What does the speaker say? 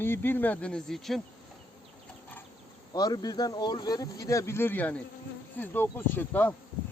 İyi bilmediğiniz için arı birden oğul verip gidebilir yani. Siz 9 çıta.